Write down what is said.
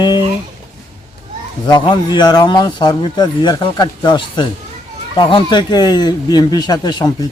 যখন জিয়াউর রহমান সর্বতা জিয়ার খাল কাটতে আসছে তখন থেকে বিএনপির সাথে সম্পৃক্ত।